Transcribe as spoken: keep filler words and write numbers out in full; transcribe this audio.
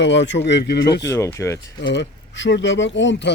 Var çok erginimiz. Çok güzel olmuş, evet. Evet. Şurada bak on tane.